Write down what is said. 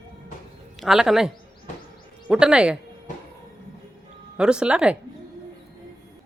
आला का नाही? उठ नाही काय? रुसला काय?